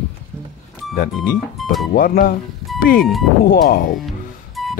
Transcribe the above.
Dan ini berwarna pink. Wow.